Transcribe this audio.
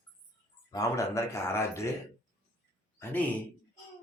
రాముడు అందరికీ ఆరాధ్యుడే అని.